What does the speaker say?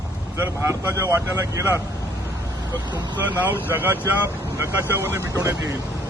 जर भारताच्या वाट्याला गेलात तर तुमचं नाव जगाच्या नकाशावर मिटवण्यात येईल.